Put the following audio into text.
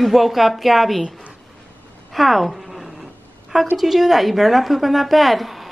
You woke up Gabby. How? How could you do that? You better not poop on that bed.